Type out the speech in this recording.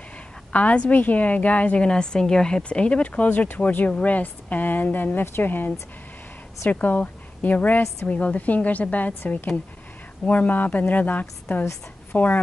As we here, guys, you're gonna swing your hips a little bit closer towards your wrist and then lift your hands. Circle your wrist, wiggle the fingers a bit so we can warm up and relax those forearms.